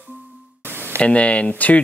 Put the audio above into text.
And then two